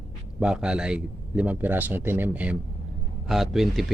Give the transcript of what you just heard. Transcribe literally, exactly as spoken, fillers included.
Bakal ay limang pirasong ten millimeter at twenty.